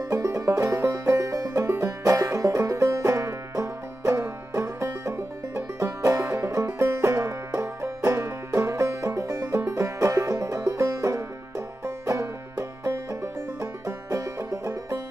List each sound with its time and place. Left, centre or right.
0.1 s music: right
9.1 s music: right
9.7 s music: right
14.6 s music: right